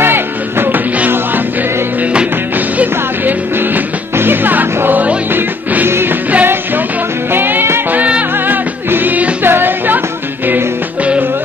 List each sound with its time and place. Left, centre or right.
0.0 s music: right
2.8 s music: right
5.9 s music: right